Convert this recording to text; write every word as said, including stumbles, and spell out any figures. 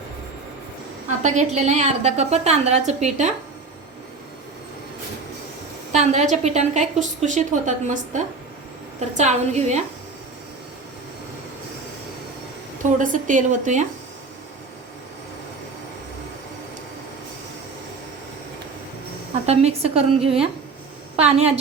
आता घेतलेलं आहे अर्धा कप तांदळाचं पीठ. तांदळाच्या पिठानं काय खुसखुशीत होतात मस्त. तर चाळून घेऊया. थोडंसं तेल वतूया. आता मिक्स करून घेऊया. पाणी.